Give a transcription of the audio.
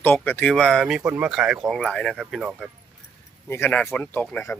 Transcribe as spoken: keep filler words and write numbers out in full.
ตกก็ถือว่ามีคนมาขายของหลายนะครับ พี่น้องครับ นี่ขนาดฝนตกนะครับ